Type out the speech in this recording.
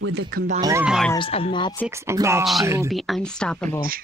With the combined powers of Madsix and Ash, you will be unstoppable.